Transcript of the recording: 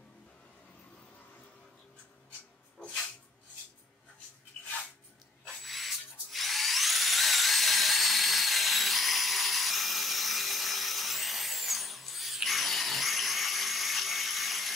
(no speech)